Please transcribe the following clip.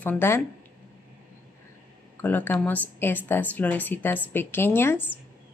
Fondant. Colocamos estas florecitas pequeñas.